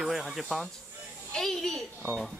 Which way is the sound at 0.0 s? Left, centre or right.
Centre.